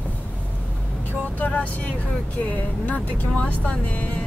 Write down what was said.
京都らしい風景になってきましたね。